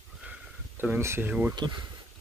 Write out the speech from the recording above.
Tá vendo esse rio aqui?